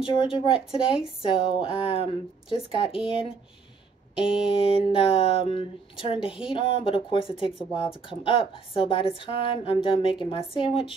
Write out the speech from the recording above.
Georgia right today, so just got in and turned the heat on, but of course it takes a while to come up. So by the time I'm done making my sandwich,